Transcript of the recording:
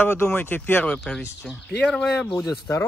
Вы думаете первый провести? Первое будет второе.